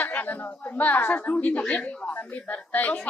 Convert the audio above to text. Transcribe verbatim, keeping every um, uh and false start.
ನಾನು ತುಂಬಾ ನಂಬಿದ್ದೀನಿ, ನಂಬಿ ಬರ್ತಾ ಇದ್ದೀನಿ.